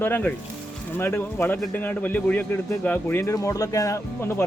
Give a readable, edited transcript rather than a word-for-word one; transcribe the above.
വരാൻ കഴിയും. നന്നായിട്ട് വളമൊക്കെ ഇട്ടുങ്ങാണ്ട് വലിയ കുഴിയൊക്കെ എടുത്ത് ആ കുഴീന്റെ ഒരു മോഡലൊക്കെ ഞാൻ ഒന്ന്.